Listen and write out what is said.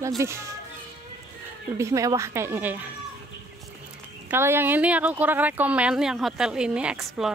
Lebih mewah kayaknya ya. Kalau yang ini aku kurang rekomen, yang hotel ini Explora.